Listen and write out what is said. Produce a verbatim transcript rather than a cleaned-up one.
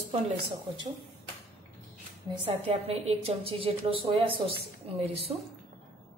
પણ લઈ શકો છો. અને સાથે આપણે એક ચમચી જેટલો સોયા સોસ ઉમેરીશું.